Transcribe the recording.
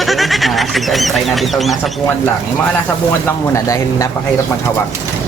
Okay, mga kasigar, try natin itong nasa bungad lang. Yung mga nasa bungad lang muna dahil napakahirap maghawak.